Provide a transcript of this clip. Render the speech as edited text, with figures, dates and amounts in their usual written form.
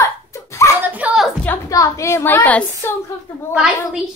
Oh, the pillows jumped off. They didn't like us. I'm so uncomfortable. Bye, Felicia.